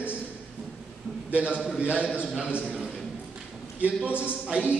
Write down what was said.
De las prioridades nacionales en el hotel. Y entonces ahí